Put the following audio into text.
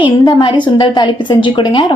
இந்த மாதிரி சுண்டல் தாளிப்பு செஞ்சு கொடுங்க.